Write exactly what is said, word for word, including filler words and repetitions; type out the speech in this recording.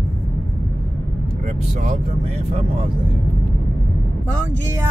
Repsol também é famosa. Bom dia.